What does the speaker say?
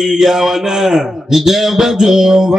Ìyá wa náà. إجابة.